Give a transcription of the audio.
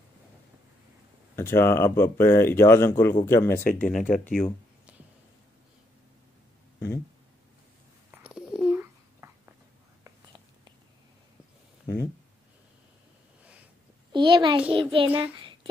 अच्छा, अब इजाज़ अंकल को क्या मैसेज देना चाहती हो? ये मैसेज देना।